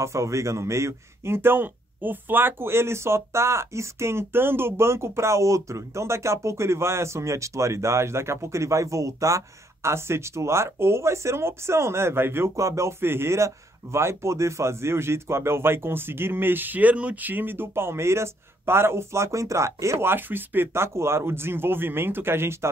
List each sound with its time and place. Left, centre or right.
0.0 s speech: right
12.5 s speech: right